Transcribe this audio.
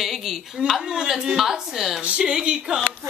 Shaggy. I'm the one that's awesome. Shaggy complex.